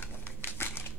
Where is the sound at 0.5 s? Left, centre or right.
Left.